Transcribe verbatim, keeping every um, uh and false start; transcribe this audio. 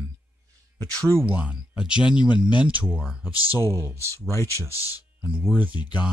A true one, a genuine mentor of souls, righteous and worthy guide.